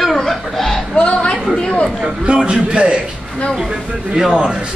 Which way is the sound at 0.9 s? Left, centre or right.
Left.